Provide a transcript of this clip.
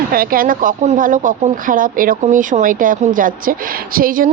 কেননা কখন ভালো কখন খারাপ এরকমই সময়টা এখন যাচ্ছে, সেই জন্য।